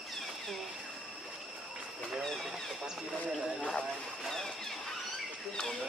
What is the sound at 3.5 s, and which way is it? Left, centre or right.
Speech, left.